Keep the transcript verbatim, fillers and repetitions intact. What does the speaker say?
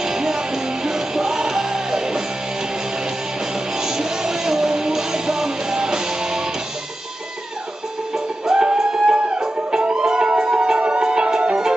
Nothing goodbye. Share away from you.